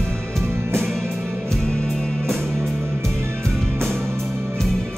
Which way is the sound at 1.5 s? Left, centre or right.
Centre.